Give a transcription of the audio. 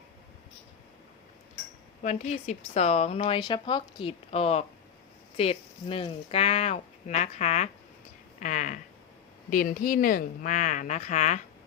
วันที่ 12 หน่วยเฉพาะกิจออก 719 นะคะ เด่นที่ 1 มานะคะ